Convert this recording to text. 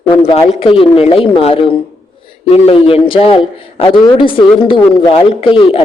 உன் வாழ்க்கையின் நிலை மாறும். இல்லை என்றால் அதோடு சேர்ந்து உன் வாழ்க்கையை.